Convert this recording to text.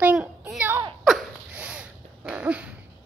No.